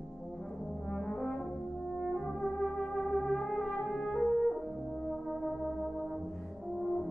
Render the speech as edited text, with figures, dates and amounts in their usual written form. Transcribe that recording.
(no speech)